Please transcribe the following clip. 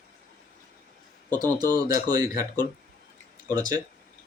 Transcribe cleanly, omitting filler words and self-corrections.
প্রথমত দেখো এই ঘ্যাটকোল করেছে।